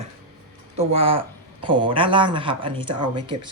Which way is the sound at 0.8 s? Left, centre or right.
Centre.